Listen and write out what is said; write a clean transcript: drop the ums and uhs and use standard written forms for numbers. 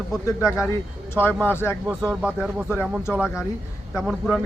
প্রত্যেকটা গাড়ি 6 মাস, 1 বছর বা 1.5 বছর এমন চলা গাড়ি, তেমন পুরান।